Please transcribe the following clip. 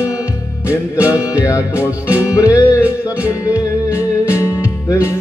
Mientras te acostumbres a perder.